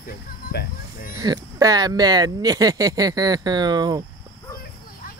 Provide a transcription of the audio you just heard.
Batman. Batman, no!